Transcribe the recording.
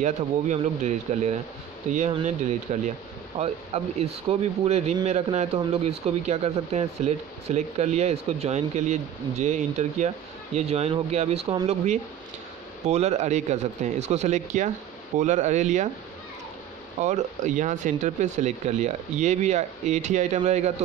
था वो भी हम लोग डिलीट कर ले रहे हैं। तो ये हमने डिलीट कर लिया। और अब इसको भी पूरे रिम में रखना है तो हम लोग इसको भी क्या कर सकते हैं, सिलेक्ट कर लिया, इसको ज्वाइन के लिए जे इंटर किया, ये ज्वाइन हो गया। अब इसको हम लोग भी पोलर अरे कर सकते हैं। इसको सेलेक्ट किया, पोलर अरे लिया और यहाँ सेंटर पे सेलेक्ट कर लिया। ये भी 8 ही आइटम रहेगा। तो।